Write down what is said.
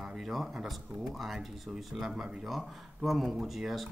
ပြီးတော့ _id ဆိုပြီး select မှတ်ပြီးတော့သူက MongoJS။